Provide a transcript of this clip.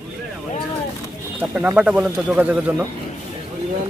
আপনার নাম্বারটা বলেন তো যোগাযোগের জন্য।